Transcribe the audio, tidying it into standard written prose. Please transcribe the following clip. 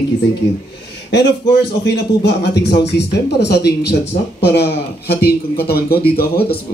Thank you, thank you. And of course, okay na po ba ang ating sound system para sa ating Shadsak? Para hatiin kong katawan ko dito ako, tapos.